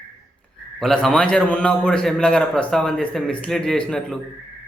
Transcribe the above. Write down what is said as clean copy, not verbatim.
వాళ్ళ సమాచారం ఉన్నా కూడా షర్మిల గారు ప్రస్తావన చేస్తే మిస్లీడ్ చేసినట్లు.